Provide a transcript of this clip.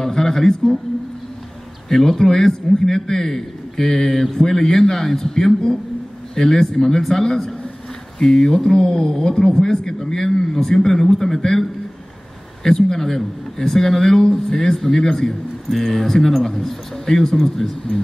Guadalajara, Jalisco. El otro es un jinete que fue leyenda en su tiempo, él es Emanuel Salas. Y otro juez que también siempre nos gusta meter es un ganadero. Ese ganadero es Daniel García, de Hacienda Navajas. Ellos son los tres.